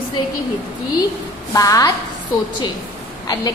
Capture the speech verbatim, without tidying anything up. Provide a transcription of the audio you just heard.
दूसरे के हित की बात सोचे। એટલે.